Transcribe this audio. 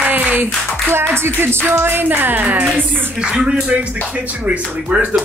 Glad you could join us. Because you rearranged the kitchen recently. Where's the